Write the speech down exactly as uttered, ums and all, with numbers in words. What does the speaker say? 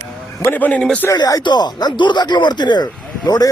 ಬನ್ನಿ ಬನ್ನಿ, ನಿಮ್ಮ ಹೆಸರು ಹೇಳಿ. ಆಯ್ತು, ನಾನು ದೂರ್ ದಾಖಲು ಮಾಡ್ತೀನಿ ನೋಡಿ.